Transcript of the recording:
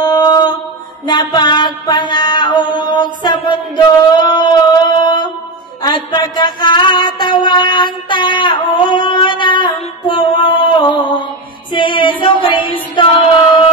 Na pagpangaog sa mundo at pagkakatawang tao ng po si Jesu Cristo.